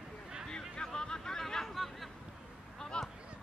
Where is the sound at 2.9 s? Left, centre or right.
Left.